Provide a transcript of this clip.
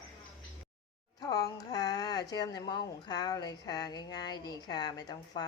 ทองค่ะ เชื่อมในหม้อหุงข้าวเลยค่ะ ง่ายๆดีค่ะ ไม่ต้องเฝ้า